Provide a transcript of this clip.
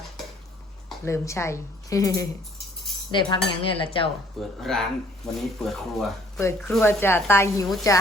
เหลิมชัย ได้พักหยังเนี่ยละเจ้า เปิดร้านวันนี้เปิดครัว เปิดครัวจ้ะตายหิวจ้ะ